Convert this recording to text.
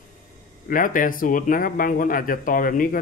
แล้วแต่สูตรนะครับ บางคนอาจจะต่อแบบนี้ก็